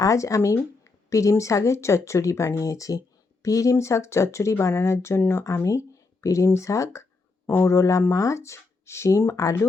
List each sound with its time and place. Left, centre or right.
0.0 s speech: left